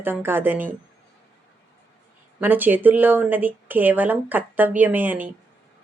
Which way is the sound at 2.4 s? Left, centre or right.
Centre.